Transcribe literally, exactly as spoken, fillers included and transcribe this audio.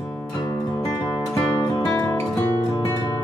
(no speech)